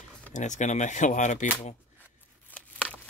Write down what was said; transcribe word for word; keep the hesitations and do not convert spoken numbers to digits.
And it's gonna make a lot of people.